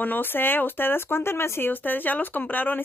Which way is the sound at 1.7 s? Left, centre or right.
Left.